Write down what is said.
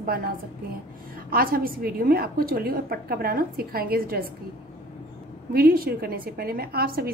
बना सकती हैं। आज हम इस वीडियो में आपको चोली और पटका बनाना सिखाएंगे इस ड्रेस की। वीडियो शुरू करने से पहले मैं आप सभी